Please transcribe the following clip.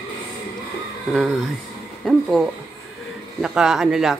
Yan po. Naka ano lang.